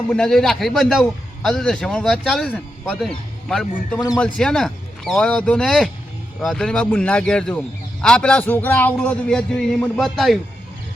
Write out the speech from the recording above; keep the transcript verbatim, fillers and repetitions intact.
બુનના જોઈ રાખડી બંધાવું. આ તો દશમણ વાત ચાલે છે ને, વાંધો નહીં, મારે બુન તો મને મળશે ને, કોઈ વાંધો નહીં, વાંધો નહીં. મારા બુનના ઘેર જવું. આ પેલા છોકરા આવડું હતું બે જોઈને મને બતાવ્યું.